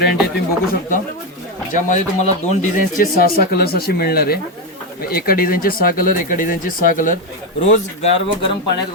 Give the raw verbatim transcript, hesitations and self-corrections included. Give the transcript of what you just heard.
Brand आहे, तुम्ही बघू शकता, ज्यामध्ये तुम्हाला दोन डिझाईन्सचे सहा सहा कलर्स असे मिळणार आहे. एका डिझाईनचे सहा कलर, एका डिझाईनचे सहा कलर. रोज गार व गरम पाण्यात.